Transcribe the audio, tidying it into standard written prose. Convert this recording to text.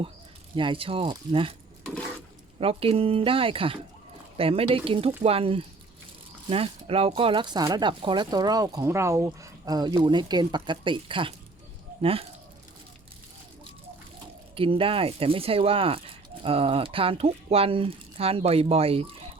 ยายชอบนะ เรากินได้ค่ะ แต่ไม่ได้กินทุกวัน นะ เราก็รักษาระดับคอเลสเตอรอลของเรา อยู่ในเกณฑ์ปกติค่ะ นะ กินได้แต่ไม่ใช่ว่า ทานทุกวันทานบ่อยๆ